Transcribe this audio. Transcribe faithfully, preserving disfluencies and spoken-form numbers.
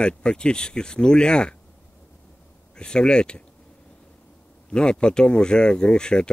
Практически с нуля. Представляете? Ну, а потом уже груши это.